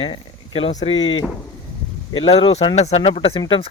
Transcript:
ಕೆಲವೊಂದು ಸರಿ ಎಲ್ಲಾದರೂ ಸಣ್ಣ ಸಣ್ಣ ಪುಟ್ಟ ಸಿಂಪ್ಟಮ್ಸ್.